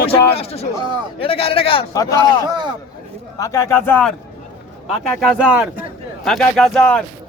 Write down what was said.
এটা কার? এটা কার? কত? পাকা 1000, পাকা 1000, পাকা 1000।